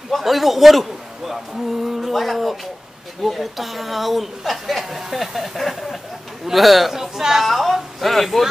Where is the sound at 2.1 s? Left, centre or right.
Centre.